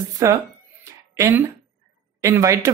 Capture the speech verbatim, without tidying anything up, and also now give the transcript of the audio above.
The in invite.